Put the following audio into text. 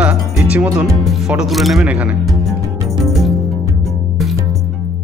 ইচ্ছে মতন ফটো তুলে নেবেন এখানে।